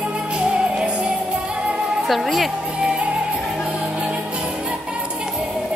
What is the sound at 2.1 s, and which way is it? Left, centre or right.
Speech, centre.